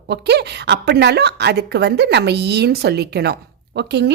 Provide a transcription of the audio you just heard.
Okay, அப்படின்னாலும் அதுக்கு வந்து நம்ம ஈன்னு சொல்லிக்கணும். ஓகேங்களா?